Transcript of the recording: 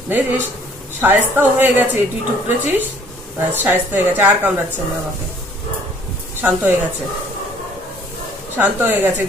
দেখছিস শায়েস্তাও হয়ে গেছে, তুই টুকরেছিস, শায়েস্তা হয়ে গেছে, আর কামড়াচ্ছে না আমাকে, শান্ত হয়ে গেছে, শান্ত হয়ে গেছে।